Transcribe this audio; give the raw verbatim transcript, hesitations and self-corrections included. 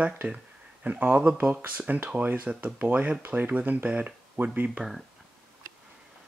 And all the books and toys that the boy had played with in bed would be burnt.